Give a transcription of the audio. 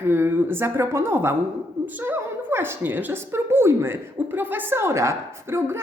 Zaproponował, że on właśnie, że spróbujmy u profesora w programie.